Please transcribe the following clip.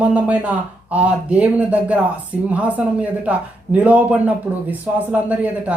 సంబంధమైన ఆ దేవుని దగ్గర సింహాసనం ఎదుట నిలవబడినప్పుడు విశ్వాసులందరి ఎదుట.